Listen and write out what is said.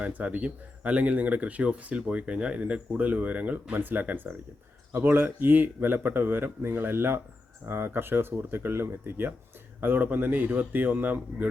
സാധിക്കും. അല്ലെങ്കിൽ നിങ്ങളുടെ കൃഷി ഓഫീസിൽ പോയി കഴിഞ്ഞാൽ ഇതിന്റെ കൂടുതൽ വിവരങ്ങൾ മനസ്സിലാക്കാൻ സാധിക്കും. അപ്പോൾ ഈ വിലപ്പെട്ട വിവരം നിങ്ങളെല്ലാ കർഷക സുഹൃത്തുക്കളിലും എത്തിക്കുക. അതോടൊപ്പം തന്നെ 21-ാം.